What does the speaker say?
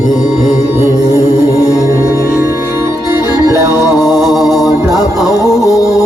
แล้วรับเอา